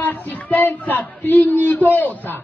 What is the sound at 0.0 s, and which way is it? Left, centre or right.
A man's voice, left.